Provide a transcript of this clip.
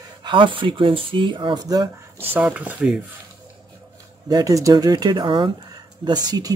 Half frequency of the sawtooth wave that is generated on the CT.